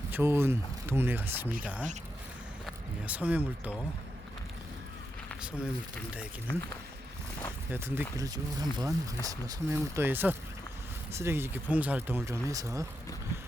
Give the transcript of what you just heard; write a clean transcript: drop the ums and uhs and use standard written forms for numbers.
좋은 동네 같습니다. 서매물도입니다. 여기는 등대길을 쭉 한번 가겠습니다. 서매물도에서 쓰레기 줍기 봉사활동을 좀 해서.